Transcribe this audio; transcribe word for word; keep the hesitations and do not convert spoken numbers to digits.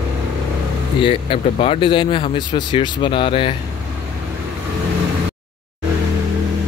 ये एबटाबाद डिज़ाइन में हम इस पर सीट्स बना रहे हैं।